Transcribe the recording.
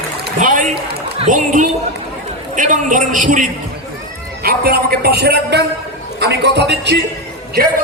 ভাই, বন্ধু এবং ধরেন সুহৃদ, আপনারা আমাকে পাশে রাখবেন। আমি কথা দিচ্ছি যে।